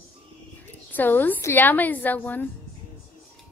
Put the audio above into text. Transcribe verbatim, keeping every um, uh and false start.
So, llama is that one.